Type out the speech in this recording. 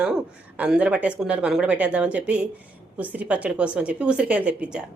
అందరూ పట్టేసుకుంటున్నారు, మనం కూడా పెట్టేద్దామని చెప్పి ఉసిరి పచ్చడి కోసం అని చెప్పి ఉసిరికాయలు తెప్పించా.